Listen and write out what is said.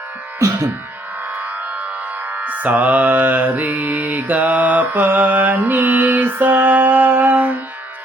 సా రి గ ప ని సా.